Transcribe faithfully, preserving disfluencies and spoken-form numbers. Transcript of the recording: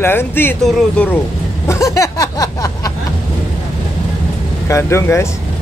Lah endi turu-turu. Gandung, guys.